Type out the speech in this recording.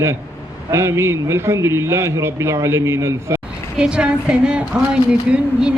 Amin. Velhamdülillahi Rabbil alemin. Geçen sene aynı gün yine.